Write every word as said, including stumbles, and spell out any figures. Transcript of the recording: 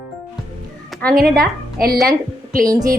അങ്ങനെ ദാ എല്ലാം ക്ലീൻ ചെയ്ത്.